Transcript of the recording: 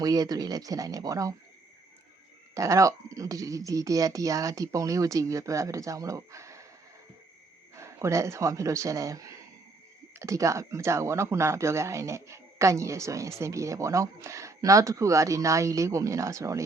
မွေးတဲ့သူတွေလည်းဖြစ်နိုင်တယ်ပေါ့နော်ဒါကတော့ဒီဒီဒီဒီဟာကဒီပုံလေးကိုကြည့်ပြီးတော့ပြောတာဖြစ်တဲ့ကြောင့်မလို့ကိုယ်နဲ့ဟိုဖြစ်လို့ရှရင်လဲအဓိကမကြောက်ဘူးပေါ့နော်ခုနကတော့ပြောခဲ့တာနဲ့ကတ်ညီတယ်ဆိုရင်အဆင်ပြေတယ်ပေါ့နော်နောက်တစ်ခုကဒီနာရီလေးကိုမြင်တာဆိုတော့လေ။